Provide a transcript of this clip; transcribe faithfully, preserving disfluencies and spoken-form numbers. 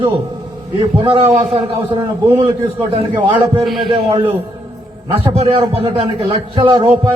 ఈ పునరావాసానికి అవసరమైన భూములు తీసుకోవడానికి వాళ్ళ పేరు మీదే వాళ్ళు నష్టపరిహారం పొందడానికి లక్షల రూపాయలు.